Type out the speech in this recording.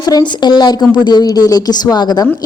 Friends, എല്ലാവർക്കും പുതിയ വീഡിയോയിലേക്ക് സ്വാഗതം.